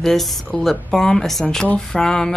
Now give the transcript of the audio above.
This lip balm essential from